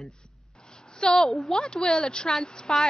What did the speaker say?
So what will transpire?